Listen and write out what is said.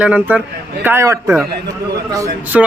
त्यानंतर काय वाटतं?